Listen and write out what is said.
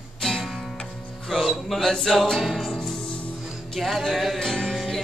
Chromosomes gather.